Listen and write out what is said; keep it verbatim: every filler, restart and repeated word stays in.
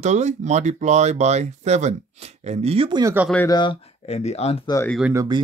Multiply by seven. And if you put your calculator, and the answer is going to be